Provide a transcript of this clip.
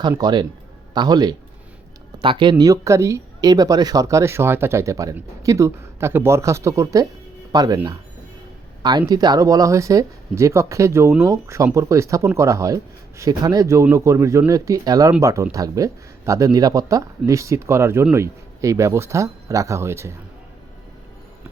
করেন, তাহলে তাকে নিয়োগকারী এই ব্যাপারে সরকারের সহায়তা চাইতে পারেন, কিন্তু তাকে বরখাস্ত করতে পারবেন না। আইনটিতে আরও বলা হয়েছে, যে কক্ষে যৌন সম্পর্ক স্থাপন করা হয় সেখানে যৌনকর্মীর জন্য একটি অ্যালার্ম বাটন থাকবে। তাদের নিরাপত্তা নিশ্চিত করার জন্যই এই ব্যবস্থা রাখা হয়েছে।